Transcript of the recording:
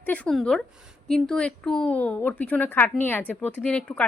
সুন্দর, কিন্তু একটু ওর পিছনে খাটনি আছে, প্রতিদিন একটু।